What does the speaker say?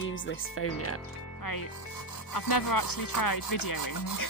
Use this phone yet. Right, I've never actually tried videoing.